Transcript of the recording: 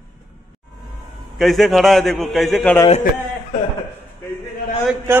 कैसे खड़ा है देखो, कैसे खड़ा है, कैसे खड़ा है।